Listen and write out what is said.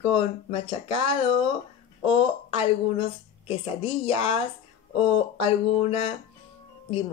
Con machacado o algunas quesadillas o alguna.